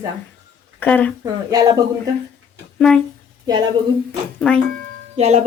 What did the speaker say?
सांग. करा. हं, याला बघून कर. नाही. याला बघून. नाही. याला.